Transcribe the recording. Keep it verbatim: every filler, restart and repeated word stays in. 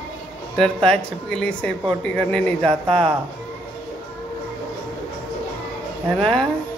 डरता है छिपकली से, पोटी करने नहीं जाता है ना।